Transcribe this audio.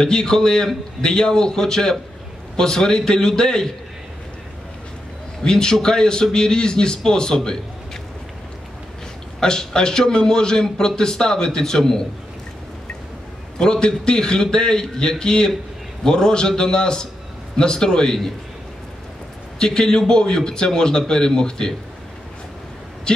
Тоді, коли диявол хоче посварити людей, він шукає собі різні способи. А що ми можемо протиставити цьому? Проти тих людей, які вороже до нас настроєні. Тільки любов'ю це можна перемогти.